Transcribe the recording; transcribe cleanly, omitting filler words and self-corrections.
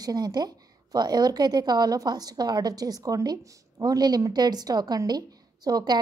అయితే ఎవరికైతే కావాలో ఫాస్ట్గా ఆర్డర్ చేసుకోండి. Only limited stock అండి. సో.